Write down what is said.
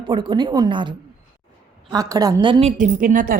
పడుకొని ఉన్నారు. అక్కడ అందరినీ దింపిన తర్వాత.